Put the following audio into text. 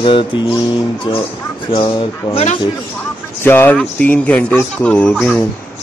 3 4 4 5 6 4 3 घंटे इसको हो गए हैं।